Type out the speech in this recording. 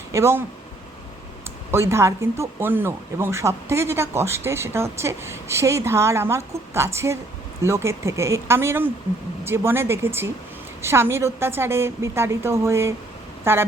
এবং ওই ধার কিন্তু অন্য। এবং সবথেকে যেটা কষ্টের সেটা হচ্ছে সেই ধার আমার খুব কাছের লোকের থেকে। আমি এরম জীবনে দেখেছি, স্বামীর অত্যাচারে বিতাড়িত হয়ে তারা।